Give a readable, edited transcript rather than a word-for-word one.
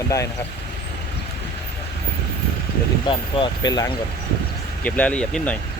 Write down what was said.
กันได้นะครับ เดี๋ยวถึงบ้านก็ไปล้างก่อน เก็บรายละเอียดนิดหน่อย